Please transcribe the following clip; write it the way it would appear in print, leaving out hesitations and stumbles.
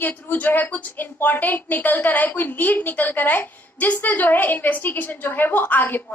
के थ्रू जो है कुछ इंपॉर्टेंट निकल कर आए, कोई लीड निकल कर आए, जिससे जो है इन्वेस्टिगेशन जो है वो आगे पहुंचे।